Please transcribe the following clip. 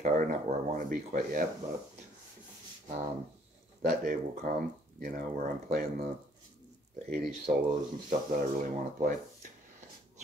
Guitar, not where I want to be quite yet, but that day will come, you know, where I'm playing the 80s solos and stuff that I really want to play.